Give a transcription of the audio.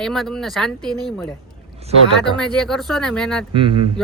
એમાં તમને શાંતિ નહીં મળે. આ 100 ટકા. તમે જે કરશો ને મહેનત. હમ હમ.